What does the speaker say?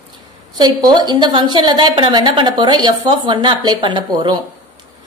So இப்போ இந்த ஃபங்க்ஷன்ல தான் இப்போ நம்ம என்ன பண்ண போறோம்? F of 1 apply பண்ண போறோம்.